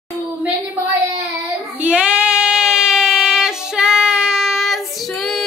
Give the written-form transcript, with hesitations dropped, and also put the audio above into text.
Many more years. Yes, yes.